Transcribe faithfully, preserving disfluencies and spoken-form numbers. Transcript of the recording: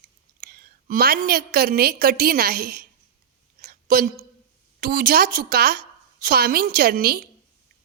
मान्य करणे कठीण आहे, पण तुझ्या चुका स्वामींचरणी.